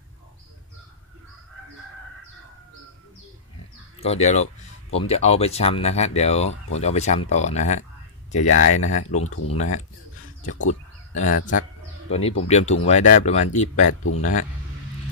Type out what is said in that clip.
ก็เดี๋ยวผมจะเอาไปชำนะฮะเดี๋ยวผมจะเอาไปชำต่อนะฮะจะย้ายนะฮะลงถุงนะฮะ จะขุด สักตัวนี้ผมเตรียมถุงไว้ได้ประมาณ28ถุงนะฮะ